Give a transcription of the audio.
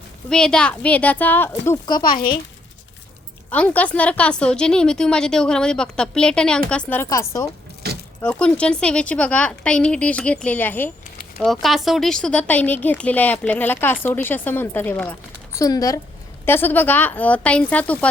वेदाचा धूपकप आहे. अंक असणारं कासव, जे नेहमी तुम्ही माझ्या देवघरामध्ये बघता, प्लेट आणि अंक असणारं कासव. कुंचन सेवेची बघा ताईंनी ही डिश घेतलेली आहे. कासव डिश सुद्धा ताईंनी एक घेतलेली आहे आपल्याकडे. याला कासव डिश असं म्हणतात. हे बघा सुंदर. त्यासोबत बघा ताईंचा तुपा.